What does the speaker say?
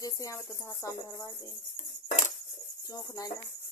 जैसे यहाँ तो धासा में धरवा दे, चोख नहीं ना।